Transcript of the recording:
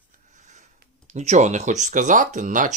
Нічого не хочу сказати, наче.